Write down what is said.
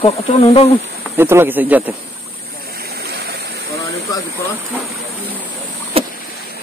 Kok anu dong? Itu lagi saya jatuh.